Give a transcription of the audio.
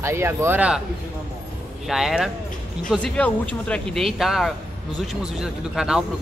Aí agora já era. Inclusive é o último track day, tá? Nos últimos vídeos aqui do canal,